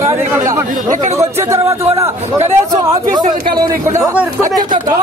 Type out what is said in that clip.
ఇక్కడికి వచ్చిన తర్వాత కూడా కనీసం ఆఫీసర్లు కలవనీయకుండా అత్యంత.